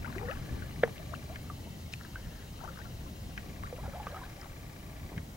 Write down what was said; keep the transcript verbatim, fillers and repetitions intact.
(no speech)